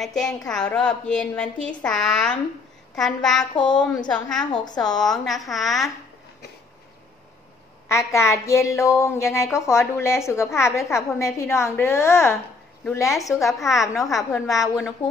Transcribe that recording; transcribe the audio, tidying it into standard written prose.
แจ้งข่าวรอบเย็นวันที่ 3 ธันวาคม 2562 นะคะ อากาศเย็นลง ยังไงก็ขอดูแลสุขภาพด้วยค่ะพ่อแม่พี่น้องเด้อ ดูแลสุขภาพเนาะค่ะ เพิ่นว่าอุณหภู